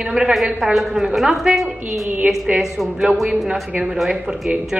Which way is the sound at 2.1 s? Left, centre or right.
Right.